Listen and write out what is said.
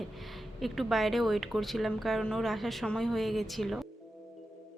একটু বাইরে ওয়েট করছিলাম, কারণ ওর আসার সময় হয়ে গেছিলো।